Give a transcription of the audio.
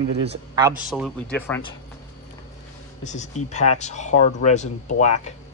That is absolutely different. This is EPAX hard resin black.